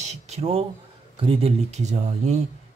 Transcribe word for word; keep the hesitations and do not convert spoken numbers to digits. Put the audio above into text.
십 킬로그램 grid leaky 저항이.